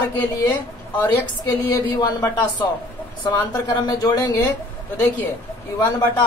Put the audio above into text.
के लिए और x के लिए भी 1/100 समांतर क्रम में जोड़ेंगे तो देखिए कि 1 बटा।